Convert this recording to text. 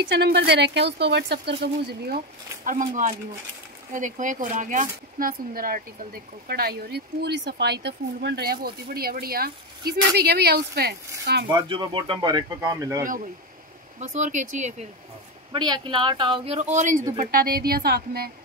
नीचे नंबर दे रखा है, उस पर व्हाट्सअप करके पूछ लियो और मंगवा लियो। ये देखो एक और आ गया, इतना सुंदर आर्टिकल। देखो कढ़ाई हो रही, पूरी सफाई तो फूल बन रहे हैं, बहुत ही बढ़िया बढ़िया। इसमें भी क्या भैया उस पे काम बाजू पे बॉटम पर एक पे काम मिलेगा। लो भाई, बस और क्या चाहिए फिर। हाँ। बढ़िया खिलावट आओगी और ऑरेंज दुपट्टा दे दिया साथ में।